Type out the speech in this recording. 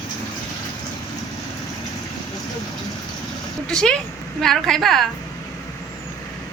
কুটুসি, তুমি আরো খাইবা?